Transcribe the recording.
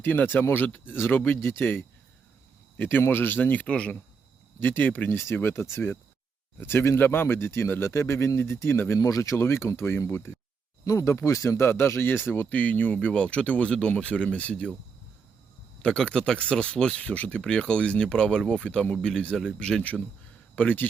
Дитина ця може зробити дітей. І ти можеш за них тоже детей принести в этот свет. Це він для мами дитина, для тебе він не дитина, він може чоловіком твоїм бути. Ну, допустим, да, даже если вот ты не убивал, что ты возле дома все время сидел? Так как-то так срослось все, что ты приехал из Днепра во Львов и там убили, взяли женщину. Политически.